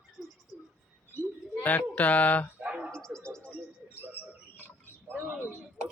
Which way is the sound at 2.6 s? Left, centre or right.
Right.